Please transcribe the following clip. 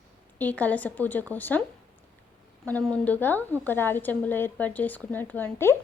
ఈ కలశ పూజ కోసం మనం ముందుగా ఒక రాగి చెంబులో ఏర్పాటు చేసుకున్నటువంటి.